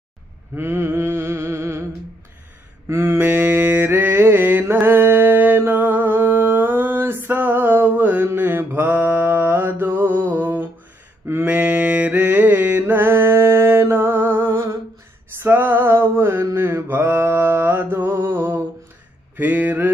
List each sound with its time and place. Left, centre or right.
0.6 s a sound: right
2.9 s mantra: right
15.3 s music: right
16.4 s mantra: right